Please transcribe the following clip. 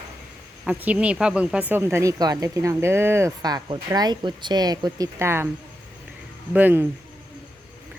เอาคลิปนี้พาเบิ่งพาส้มเท่านี้ก่อนเด้อพี่น้องเด้อฝากกดไลค์กดแชร์กดติดตาม เบิ่ง